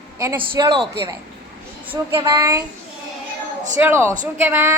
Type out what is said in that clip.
એને શેળો કહેવાય. શું કહેવાય? શેળો. શું કહેવાય?